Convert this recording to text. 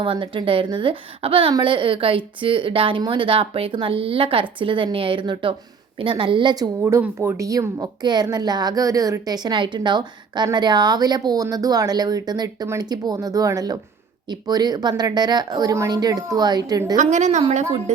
വന്നിട്ടുണ്ടായിരുന്നത്. അപ്പോൾ നമ്മൾ കഴിച്ച് ഡാനിമോൻ ഇതാ അപ്പോഴേക്ക് നല്ല കരച്ചിൽ തന്നെയായിരുന്നു കേട്ടോ. പിന്നെ നല്ല ചൂടും പൊടിയും ഒക്കെ ആയിരുന്നല്ലോ, ആകെ ഒരു ഇറിറ്റേഷൻ ആയിട്ടുണ്ടാവും. കാരണം രാവിലെ പോകുന്നതുമാണല്ലോ, വീട്ടിൽ നിന്ന് 8 മണിക്ക് പോകുന്നതുമാണല്ലോ. ഇപ്പോൾ ഒരു 12:30 1 മണീന്റെ അടുത്തും ആയിട്ടുണ്ട്. അങ്ങനെ നമ്മൾ ഫുഡ്.